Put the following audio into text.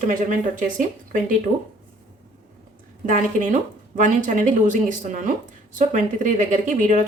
Measurement వచ్చేసి 22. దానికి నేను 1 ఇంచ్ అనేది లూజింగ్ ఇస్తున్నాను. సో 23 దగ్గరికి వీడియోలో.